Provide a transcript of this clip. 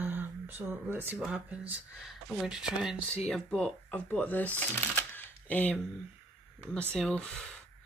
So let's see what happens. I'm going to try and see. I've bought this myself.